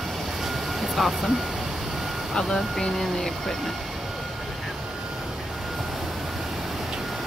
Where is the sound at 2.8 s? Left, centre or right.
Centre.